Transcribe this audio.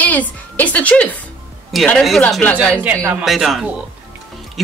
It's the truth. Yeah, I don't feel like black guys get that much They don't. Support.